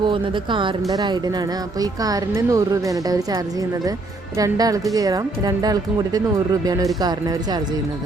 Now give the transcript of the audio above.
പോകുന്നത് കാറിന്റെ റൈഡിനാണ്. അപ്പോൾ ഈ കാറിന് 100 രൂപയാണ് കേട്ടോ അവർ ചാർജ് ചെയ്യുന്നത്. രണ്ടാൾക്ക് കയറാം, രണ്ടാൾക്കും കൂടിയിട്ട് 100 രൂപയാണ് ഒരു കാറിന് അവർ ചാർജ് ചെയ്യുന്നത്.